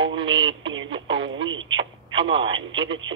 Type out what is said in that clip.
Only been a week. Come on, give it some.